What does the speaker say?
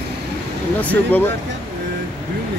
Nasıl baba? Derken düğünle.